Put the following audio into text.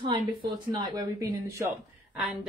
Time before tonight where we've been in the shop and